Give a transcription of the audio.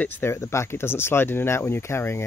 Sits there at the back, it doesn't slide in and out when you're carrying it.